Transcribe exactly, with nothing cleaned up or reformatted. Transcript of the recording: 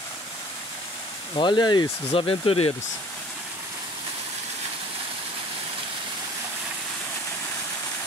Olha isso, os aventureiros.